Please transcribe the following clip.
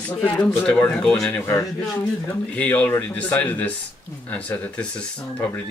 But they weren't going anywhere. He already decided this and said that this is probably.